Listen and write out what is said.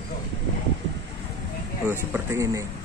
Tuh, seperti ini.